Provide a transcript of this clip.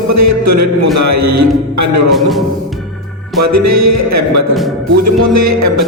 993 501 17 80 01.